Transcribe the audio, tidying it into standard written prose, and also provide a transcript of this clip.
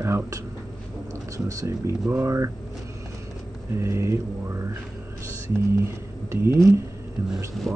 Out. So let's say B bar, A or C, D, and there's the bar.